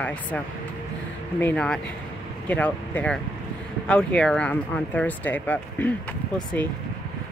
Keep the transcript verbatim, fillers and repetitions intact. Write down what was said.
So I may not get out there, out here um, on Thursday, but we'll see.